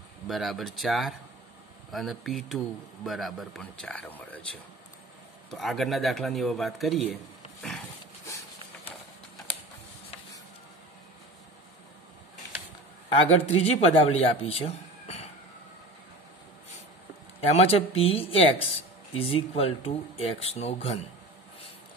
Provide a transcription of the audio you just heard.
બરાબર 4 અને P2 બરાબર પણ 4 મળે છે. તો આગળના દાખલાની હવે વાત કરીએ. આગળ ત્રીજી પદાવલી આપી છે, એમાં છે P x is equal to એક્સનો ઘન.